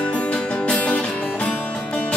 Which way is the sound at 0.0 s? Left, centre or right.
Left.